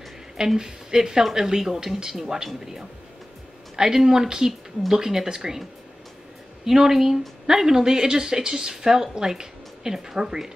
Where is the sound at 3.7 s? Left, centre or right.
Centre.